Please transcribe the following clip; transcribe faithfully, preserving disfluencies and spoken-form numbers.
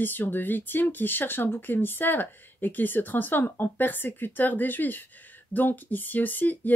De victime qui cherche un bouc émissaire et qui se transforme en persécuteur des Juifs. Donc ici aussi, il y a